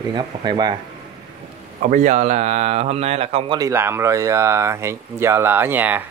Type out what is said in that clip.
Liên ấp 123. Bây giờ là hôm nay là không có đi làm rồi, hiện giờ là ở nhà.